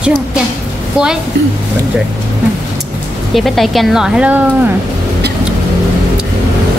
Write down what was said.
Chưa kìa cuối. Chị phải tay kèn lọ hello.